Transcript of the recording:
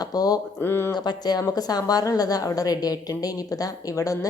അപ്പോൾ നമുക്ക് സാമ്പാറിനുള്ളത് അവിടെ റെഡി ആയിട്ടുണ്ട്. ഇനിയിപ്പോൾ ഇതാ ഇവിടെ ഒന്ന്.